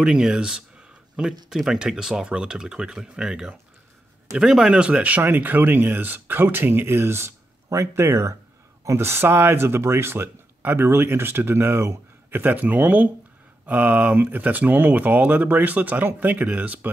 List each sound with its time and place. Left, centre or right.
0.0 s speech: centre